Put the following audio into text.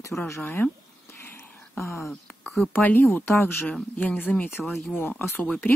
Урожая. К поливу также я не заметила его особой.